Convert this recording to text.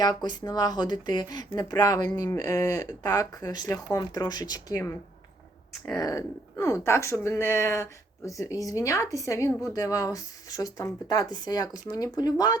Якось налагодити неправильним так, шляхом трошечки, ну, так, щоб не ізвінятися, він буде вас щось там питатися якось маніпулювати.